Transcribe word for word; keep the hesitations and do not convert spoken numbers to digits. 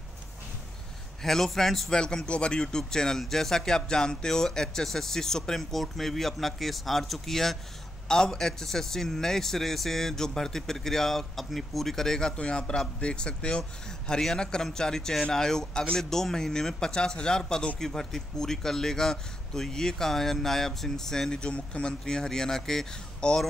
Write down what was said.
Hello friends, welcome to our YouTube channel. जैसा कि आप जानते हो, H S S C supreme court में भी अपना केस हार चुकी है। अब H S S C नए सिरे से जो भर्ती प्रक्रिया अपनी पूरी करेगा। तो यहाँ पर आप देख सकते हो, हरियाणा कर्मचारी चयन आयोग अगले दो महीने में पचास हज़ार पदों की भर्ती पूरी कर लेगा। तो ये कहा है नायब सिंह सैनी, जो मुख्यमंत्री हैं हरियाणा के, और।